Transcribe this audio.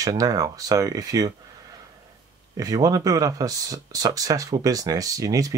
Now. So if you want to build up a successful business, you need to be